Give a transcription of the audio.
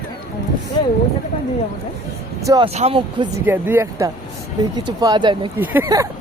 চ শামুক খুঁজি গে দুই একটা, দেখি কিছু পাওয়া যায় নাকি।